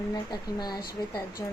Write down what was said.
কাকিমা আসবে, তার জন্য।